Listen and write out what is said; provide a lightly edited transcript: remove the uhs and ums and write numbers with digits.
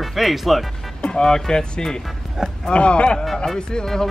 Face, look. Oh, I can't see. Oh, let me see. Let me hold.